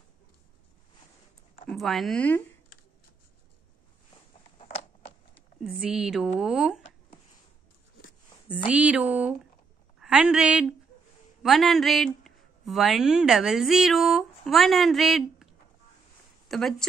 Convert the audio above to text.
1 0 0 100 100 1 00 100। तो बच्चों।